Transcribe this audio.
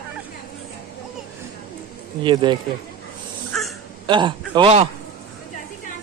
ये देख ले, वाह।